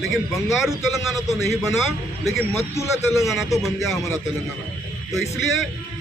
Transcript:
लेकिन बंगारू तेलंगाना तो नहीं बना, लेकिन मत्तुला तेलंगाना तो बन गया हमारा तेलंगाना। तो इसलिए।